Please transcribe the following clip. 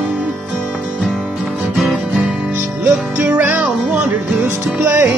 She looked around, wondered who's to blame.